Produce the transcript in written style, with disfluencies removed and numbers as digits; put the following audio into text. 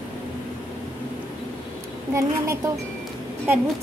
गर्मियों में तो तरबूज।